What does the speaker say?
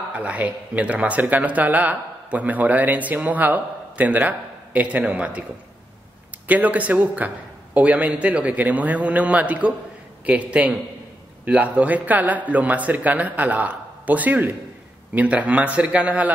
A la G. Mientras más cercano está a la A, pues mejor adherencia en mojado tendrá este neumático. ¿Qué es lo que se busca? Obviamente lo que queremos es un neumático que estén las dos escalas lo más cercanas a la A posible. Mientras más cercanas a la